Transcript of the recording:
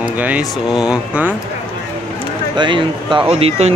Guys, oh, ha? Tayo yung tao dito.